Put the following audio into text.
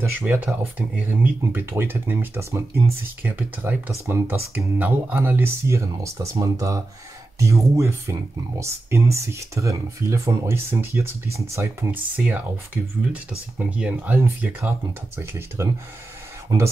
Der Schwerter auf den Eremiten bedeutet nämlich, dass man in sich Kehr betreibt, dass man das genau analysieren muss, dass man da die Ruhe finden muss, in sich drin. Viele von euch sind hier zu diesem Zeitpunkt sehr aufgewühlt. Das sieht man hier in allen vier Karten tatsächlich drin. Und das